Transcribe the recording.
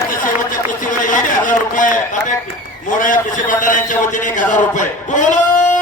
शेवटच्या कुस्तीवर 1000 रुपये. मोरया कृषी भंडार यांच्या वतीने 1000 रुपये. बोलो.